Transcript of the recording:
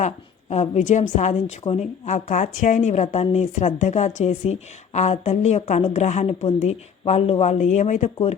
విజయం సాధించుకొని ఆ కాత్యాయని వ్రతాన్ని శ్రద్ధగా చేసి ఆ తల్లి యొక్క అనుగ్రహాన్ని పొంది వాళ్ళు వాళ్ళు ఏమైతే కోరిక.